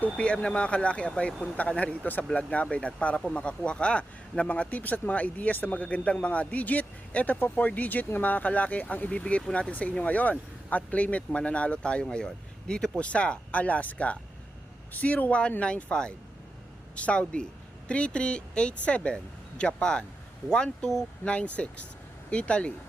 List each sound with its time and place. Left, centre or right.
0.0 s speech: left